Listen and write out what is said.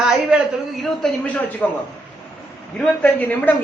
ஐவேளை தொழுகை 25 நிமிஷம் வச்சுக்கோங்க. 25 நிமிடம்.